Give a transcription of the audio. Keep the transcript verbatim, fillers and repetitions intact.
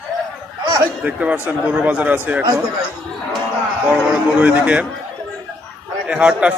দেখতে পাচ্ছেন গরুর বাজারে আছে এখন, বড় বড় গরু এদিকে। এই হাটটা।